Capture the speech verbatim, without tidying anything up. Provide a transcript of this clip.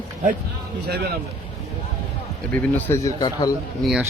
কি চাইবেন আপনি? বিভিন্ন সাইজের কাঁঠাল নিয়ে।